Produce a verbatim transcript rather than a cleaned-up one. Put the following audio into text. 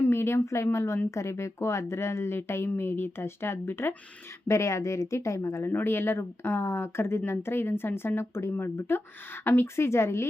Medium ಫ್ಲೇಮಲ್ಲಿ ಒಂದು ಕರಿಬೇಕು, ಅದರಲ್ಲಿ ಟೈಮ್ ಹಿಡಿಯುತ್ತೆ ಅಷ್ಟೇ. ಅದು ಬಿಟ್ಟರೆ ಬೇರೆ ಯಾವುದೇ ರೀತಿ ಟೈಮ್ ಆಗೋಲ್ಲ. ನೋಡಿ, ಎಲ್ಲ ರುಬ್ ಕರ್ದಿದ ನಂತರ ಇದನ್ನು ಸಣ್ಣ ಸಣ್ಣಗೆ ಪುಡಿ ಮಾಡಿಬಿಟ್ಟು ಆ ಮಿಕ್ಸಿ ಜಾರಲ್ಲಿ.